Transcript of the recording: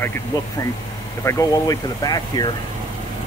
I could look from, if I go all the way to the back here,